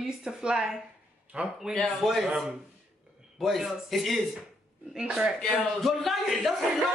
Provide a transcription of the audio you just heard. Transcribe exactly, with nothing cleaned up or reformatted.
Used to fly. Huh? Wings. Boys. Um, Boys. Girls. His ears. Incorrect. Girls. You're lying. That's a lie.